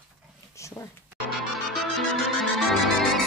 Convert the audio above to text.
Sure.